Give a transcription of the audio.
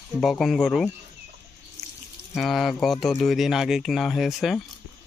বকন গরু গত 2 দিন আগে কেনা হয়েছে।